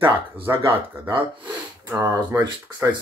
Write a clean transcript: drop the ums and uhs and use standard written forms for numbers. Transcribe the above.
Так, загадка, да? Значит, кстати,